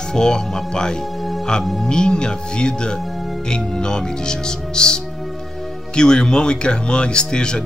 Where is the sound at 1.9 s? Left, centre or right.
Left.